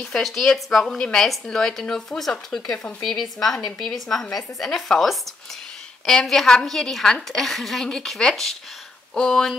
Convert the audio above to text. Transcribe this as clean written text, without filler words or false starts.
Ich verstehe jetzt, warum die meisten Leute nur Fußabdrücke von Babys machen, denn Babys machen meistens eine Faust. Wir haben hier die Hand reingequetscht und